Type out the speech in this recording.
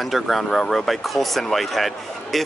Underground Railroad by Colson Whitehead. If